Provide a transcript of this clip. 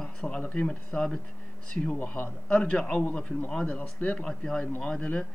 احصل على قيمة الثابت C هو هذا. ارجع اعوضه في المعادلة الأصلية، طلعت لي هاي المعادلة.